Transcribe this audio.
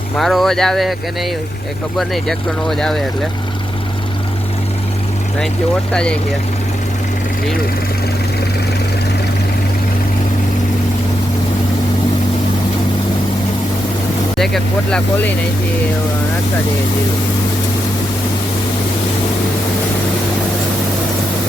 મારો અવાજ આવે કે નહીં એ ખબર નહીં, ટ્રેક્ટરનો અવાજ આવે એટલે અહીંથી ઓછા જાય છે જીરું. એક એક પોટલા ખોલીને અહીંથી નાખતા જઈએ જીરું.